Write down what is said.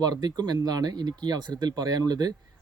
വർദ്ധിക്കും എന്നതാണ് എനിക്ക് ഈ അവസരത്തിൽ പറയാനുള്ളത്.